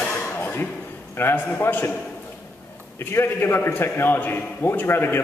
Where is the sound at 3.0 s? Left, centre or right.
Left.